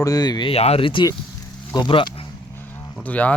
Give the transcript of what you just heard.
ಹೊಡೆದಿದ್ದೀವಿ. ಯಾವ ರೀತಿ ಗೊಬ್ಬರ ಮತ್ತು ಯಾವ.